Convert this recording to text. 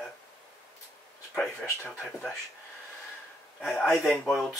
It's a pretty versatile type of dish. I then boiled